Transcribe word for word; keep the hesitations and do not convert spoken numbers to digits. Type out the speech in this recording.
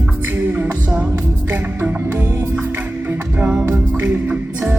ที่เราสองอยู่กันตรงนี้อาจเป็นเพราะว่าคุยกับเธอ